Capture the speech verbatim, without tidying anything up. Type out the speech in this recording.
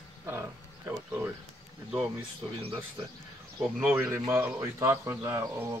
A evo to je i dom isto, vidim da ste obnovili malo i tako da ovo.